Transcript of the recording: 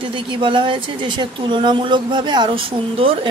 কি বলা হয়েছে যে সে তুলনামূলকভাবে আরও সুন্দর।